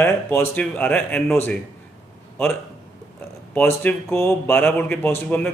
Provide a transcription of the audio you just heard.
है, पॉजिटिव आ रहा है NO से, और पॉजिटिव को 12 वोल्ट के पॉजिटिव को हमने।